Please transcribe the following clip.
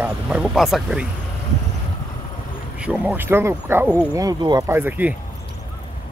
Mas eu vou passar aqui, peraí. Deixa eu mostrando o Uno do rapaz aqui.